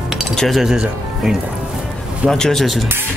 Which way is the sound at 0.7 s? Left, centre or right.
Centre.